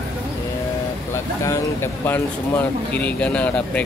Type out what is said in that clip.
Ya, belakang, depan semua kiri kanan ada brake.